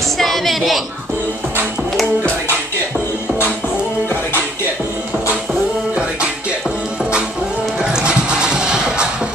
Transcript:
7, 8. Gotta get that. Gotta get that. Gotta get that. Gotta get.